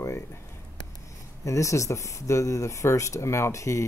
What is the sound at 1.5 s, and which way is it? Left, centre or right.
Speech, left.